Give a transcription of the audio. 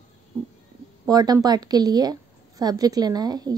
Bottom part के लिए fabric लेना है।